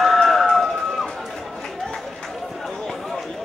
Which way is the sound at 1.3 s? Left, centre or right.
Centre.